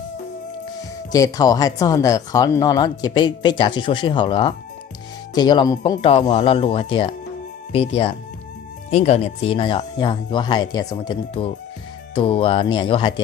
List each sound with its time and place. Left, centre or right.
1.1 s speech: centre